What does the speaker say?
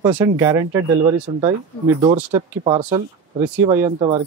Percent guaranteed deliveries ఉంటాయి. మీ door step కి parcel receive అయ్యేంత వరకు.